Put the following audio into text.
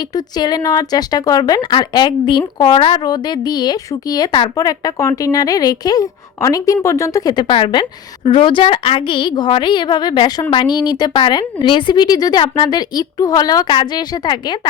একটু চেলে নেওয়ার চেষ্টা করবেন আর একদিন কড়া রোদে দিয়ে শুকিয়ে তারপর একটা কন্টেনারে রেখে অনেক দিন পর্যন্ত খেতে পারবেন। রোজার আগেই ঘরেই এভাবে বেসন বানিয়ে নিতে পারেন। রেসিপিটি যদি আপনাদের একটু হলেও কাজে এসে থাকে।